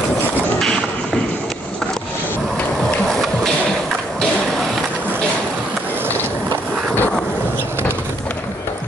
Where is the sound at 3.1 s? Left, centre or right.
Centre.